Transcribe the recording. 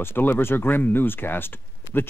Delivers her grim newscast. The